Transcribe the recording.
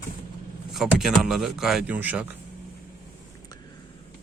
Kapı kenarları gayet yumuşak.